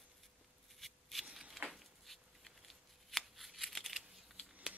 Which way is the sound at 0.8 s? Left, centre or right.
Centre.